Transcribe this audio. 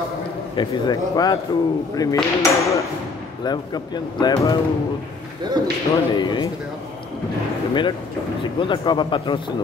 Quem fizer 4, o primeiro leva o campeão, leva o torneio, hein? Primeira, segunda Copa Patrocínio.